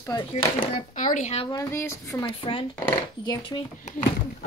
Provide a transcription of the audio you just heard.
But here's the grip. I already have one of these from my friend. He gave it to me.